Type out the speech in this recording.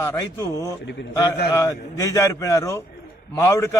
రైతు దిగజారిపోయినారు. మామిడికాయ.